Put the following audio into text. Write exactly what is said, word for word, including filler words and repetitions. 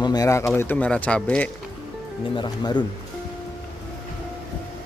Merah, kalau itu merah cabe, ini merah marun.